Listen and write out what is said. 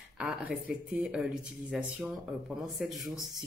À respecter l'utilisation pendant 7 jours.